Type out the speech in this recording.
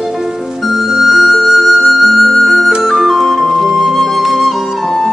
(no speech)